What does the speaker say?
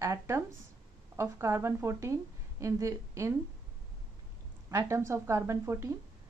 Atoms of carbon 14 in atoms of carbon 14.